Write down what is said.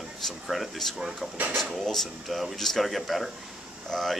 Some credit, they scored a couple nice goals, and we just got to get better.